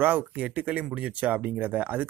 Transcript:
புறாவுக்கு 8 கல்லையும் முடிஞ்சிருச்சா அப்படிங்கிறத. அதுக்கு.